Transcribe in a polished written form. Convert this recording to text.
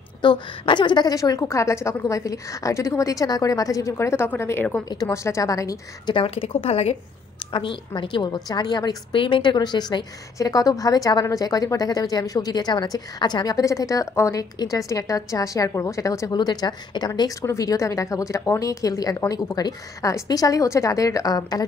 তো মাঝে মাঝে দেখা যায় শরীর খুব খারাপ লাগছে, তখন ঘুমাই ফেলি। আর যদি ঘুমাতে ইচ্ছা না করে, মাথা ঝিমঝিম করে, তো তখন আমি এরকম একটু মশলা চা বানাই নিই, যেটা আমার খেতে খুব ভালো লাগে। আমি মানে কি বলবো, চা নিয়ে আমার এক্সপেরিমেন্টের কোনো শেষ নাই, সেটা কতভাবে চা বানানো যায়। কয়েকদিন পর দেখা যাবে যে আমি সবজি দিয়ে চা বানাচ্ছি। আচ্ছা, আমি আপনাদের সাথে একটা অনেক ইন্টারেস্টিং একটা চা শেয়ার করবো, সেটা হচ্ছে হলুদের চা। এটা আমার নেক্সট কোনো ভিডিওতে আমি দেখাবো, যেটা অনেক হেলদি অ্যান্ড অনেক উপকারী, স্পেশালি হচ্ছে যাদের অ্যালার্জি।